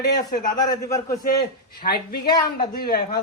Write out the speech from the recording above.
আছে দাদারে দিবার কইছে 60 বিঘা, আমরা দুই ভাই।